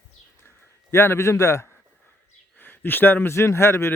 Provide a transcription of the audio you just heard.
Yəni bizim də işlərimizin hər biri.